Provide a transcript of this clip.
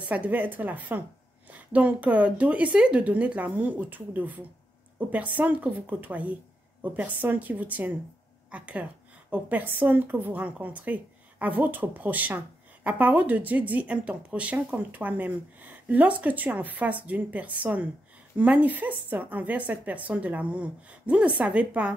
Ça devait être la fin. Donc, essayez de donner de l'amour autour de vous, aux personnes que vous côtoyez, aux personnes qui vous tiennent à cœur, aux personnes que vous rencontrez, à votre prochain. La parole de Dieu dit, aime ton prochain comme toi-même. Lorsque tu es en face d'une personne, manifeste envers cette personne de l'amour. Vous ne savez pas.